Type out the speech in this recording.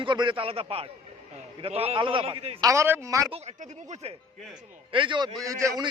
করবে, এটা তো আলাদা পার্ট, এটা তো আলাদা পার্ট। আমারে মারবো একটা দিমু কইছে, এই যে উনি।